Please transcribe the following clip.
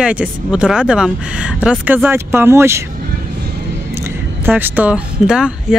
Буду рада вам рассказать, помочь. Так что, да, я